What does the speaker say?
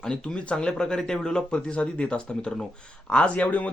आणि तुम्ही चांगल्या प्रकारे त्या व्हिडिओला प्रतिसादही देत असता. मित्रांनो, आज या व्हिडिओमध्ये.